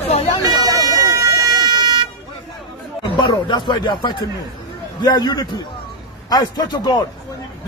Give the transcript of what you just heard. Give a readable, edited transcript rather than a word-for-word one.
Barrow, that's why they are fighting me. They are UDP. I swear to God.